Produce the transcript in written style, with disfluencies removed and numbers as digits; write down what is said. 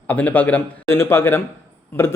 അതിനു പകരം.